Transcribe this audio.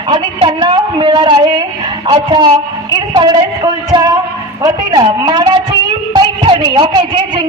आणि त्यांना मिळणार आहे आजच्या किड्स पॅराडाईज स्कूलच्या वतीनं मानाची पैठणी. ओके, जे.